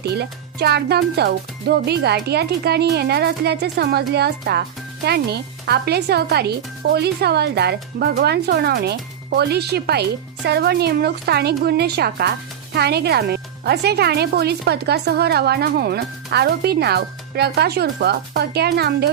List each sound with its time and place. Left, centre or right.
0.0 s speech: right